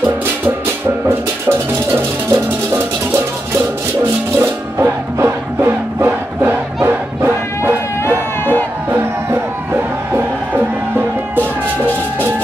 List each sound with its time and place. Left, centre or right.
1.9 s music: right
4.4 s music: right
10.1 s music: right